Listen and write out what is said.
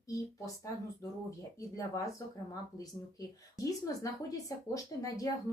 І по стану здоров'я, і для вас, зокрема, близнюки. Дійсно, знаходяться кошти на діагностику.